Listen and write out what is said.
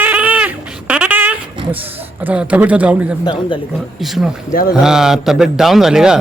बस, आता तब्येत down. Down झाली. इसरू नका. हा, तब्येत डाऊन झाली का?